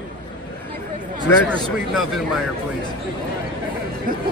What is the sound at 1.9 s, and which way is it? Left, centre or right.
Speech, centre.